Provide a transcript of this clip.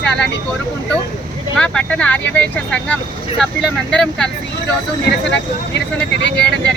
చాలని కోరుకుంటూ మా పట్టణ ఆర్యవైశ్య సంఘం సభ్యులమందరం కలిసి ఈరోజు నిరసన తెలియజేయడం జరిగింది.